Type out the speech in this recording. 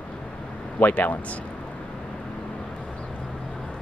White balance.